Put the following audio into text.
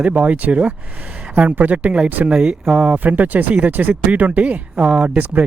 బాగా ఇచ్చారు. And projecting lights ఉన్నాయి. ఫ్రంట్ వచ్చేసి ఇది వచ్చేసి 320 డిస్క్ బ్రేక్.